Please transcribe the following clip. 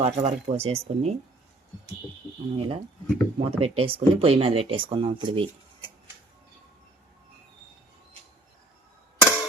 Water వరకు పోసేసుకుని మనం ఇలా మూత పెట్టేసుకుని పొయ్యి మీద పెట్టేసుకుందాం. ఇప్పుడు ఇవి.